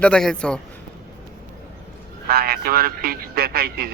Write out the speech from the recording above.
এটা দেখাইছো? না, একেবারে ফিক্সড দেখাইছি।